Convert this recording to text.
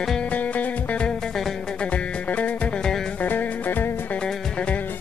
(no speech)